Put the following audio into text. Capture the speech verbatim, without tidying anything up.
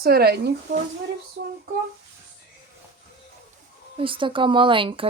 Середніх розмірів сумка. Ось така маленька.